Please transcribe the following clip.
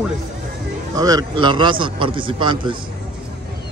A ver, las razas participantes.